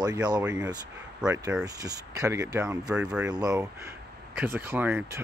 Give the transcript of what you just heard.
Yellowing is right there. It's just cutting it down very, very low because the client